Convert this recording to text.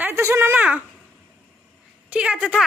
তাই তো শোনা মা, ঠিক আছে থাক।